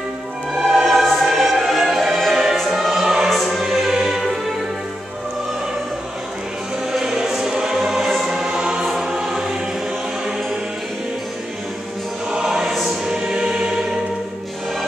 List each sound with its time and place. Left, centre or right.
0.7 s music: centre
6.9 s music: centre
12.3 s music: centre
13.1 s music: centre